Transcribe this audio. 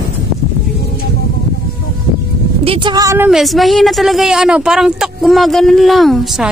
Di tsaka ano, Mels, mahina talaga yung ano, parang tok gumaganon lang.